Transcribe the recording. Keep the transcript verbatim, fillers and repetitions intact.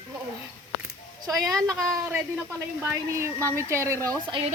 Oo. So ayan, naka-ready na pala yung bahay ni Mami Cherry Rose. Ayun.